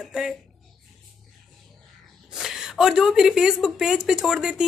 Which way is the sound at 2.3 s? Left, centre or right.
Centre.